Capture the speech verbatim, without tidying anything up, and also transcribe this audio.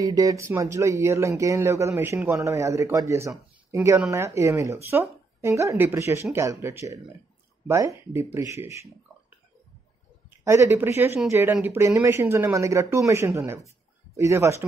ఈ డేట్స్ మధ్యలో ఈ ఇయర్లో ఇంకేం లేవు కదా, మెషిన్ కొనడమే, అది రికార్డ్ చేసాం. ఇంకేమైనా ఉన్నాయా? ఏమీ లేవు. సో ఇంకా డిప్రిషియేషన్ క్యాలిక్యులేట్ చేయడమే by depreciation account. అయితే డిప్రిషియేషన్ చేయడానికి ఇప్పుడు ఎన్ని మెషిన్స్ ఉన్నాయి మన దగ్గర? టూ మెషిన్స్ ఉన్నాయి. ఇదే ఫస్ట్.